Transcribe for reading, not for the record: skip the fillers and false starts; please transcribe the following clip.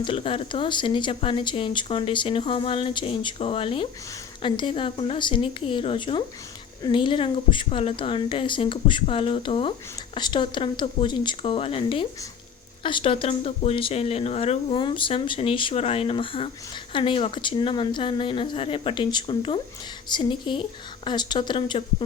పంతులు గారితో శని జపాన్ని చేయించుకోండి, శని హోమాలను చేయించుకోవాలి. అంతేకాకుండా శనికి ఈరోజు నీలిరంగు పుష్పాలతో అంటే శంకు పుష్పాలతో అష్టోత్తరంతో పూజించుకోవాలండి. అష్టోత్తరంతో పూజ చేయలేని వారు ఓం శం శనీశ్వరాయ నమః అనే ఒక చిన్న మంత్రాన్నైనా సరే పఠించుకుంటూ శనికి అష్టోత్తరం చెప్పుకుంటూ.